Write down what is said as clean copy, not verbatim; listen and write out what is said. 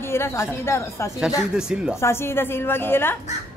කියලා ශශීද සිල්වා. ශශීද සිල්වා කියලා.